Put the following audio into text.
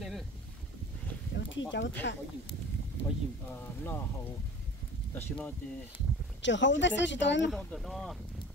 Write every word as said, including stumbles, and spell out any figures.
Cháu thi cháu thả. Có gì nó hậu,但是呢，thì chờ hậu ta sẽ chỉ tới nó.